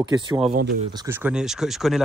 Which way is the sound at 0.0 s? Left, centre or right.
Centre.